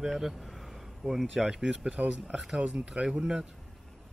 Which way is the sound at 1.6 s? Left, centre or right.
Centre.